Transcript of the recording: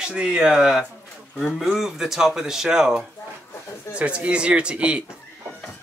Actually, remove the top of the shell so it's easier to eat.